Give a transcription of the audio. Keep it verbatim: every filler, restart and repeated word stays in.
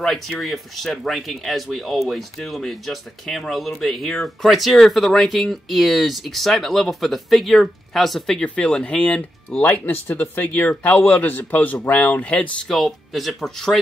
Criteria for said ranking as we always do. Let me adjust the camera a little bit here. Criteria for the ranking is excitement level for the figure, how's the figure feel in hand, likeness to the figure, how well does it pose around, head sculpt, does it portray